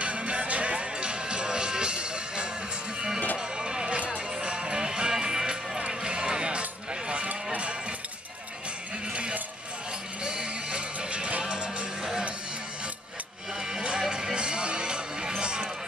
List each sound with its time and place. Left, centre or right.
0.0 s music: right
6.9 s a sound: right
9.1 s a sound: right
10.2 s music: right
11.4 s music: centre
13.7 s music: centre